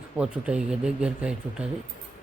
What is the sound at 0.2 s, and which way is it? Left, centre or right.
Speech, centre.